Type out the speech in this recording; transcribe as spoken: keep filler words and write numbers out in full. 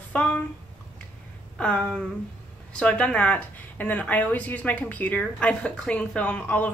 Phone. Um, so I've done that, and then I always use my computer. I put cling film all over.